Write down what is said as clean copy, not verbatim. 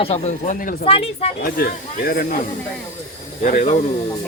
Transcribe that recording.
சாப்பிடுறது குழந்தைகள். ராஜு, வேற என்ன? வேற ஏதோ ஒரு.